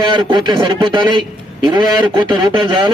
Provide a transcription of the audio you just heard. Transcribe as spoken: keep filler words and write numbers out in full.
ఆరు కోట్లు సరిపోతాయి. ఇరవై ఆరు కోట్ల రూపాయలు చాలు.